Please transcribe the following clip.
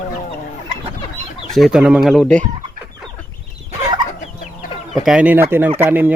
So ito na mga lodi. Pakainin natin ng kanin.